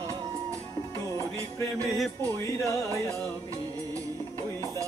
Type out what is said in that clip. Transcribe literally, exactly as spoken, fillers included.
তোরি প্রেমে পইরাই আমি হইলাম।